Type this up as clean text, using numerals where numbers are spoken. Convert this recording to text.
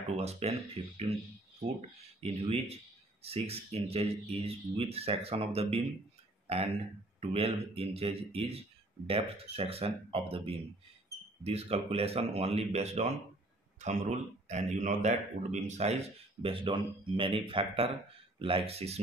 To a span 15 foot, in which 6 inches is width section of the beam and 12 inches is depth section of the beam. This calculation only based on thumb rule, and you know that wood beam size based on many factor like seismic.